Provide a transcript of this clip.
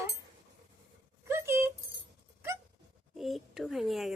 Cookie একটুখানি আগে।